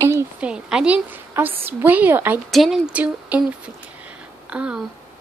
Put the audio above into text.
Anything. I didn't, I swear, I didn't do anything. Oh.